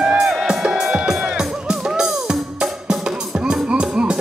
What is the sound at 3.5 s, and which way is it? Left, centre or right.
Music, centre.